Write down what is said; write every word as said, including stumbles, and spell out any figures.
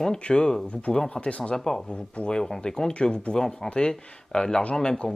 Compte que vous pouvez emprunter sans apport. Vous, vous pouvez vous rendre compte que vous pouvez emprunter euh, de l'argent même quand